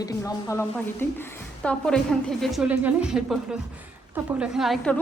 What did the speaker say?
Heating, লম্বা লম্বা heating. তারপর এখান থেকে চলে গেলে তারপর হলো এখানে আরেকটা রুম।